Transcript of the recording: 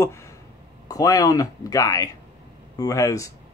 clown guy who has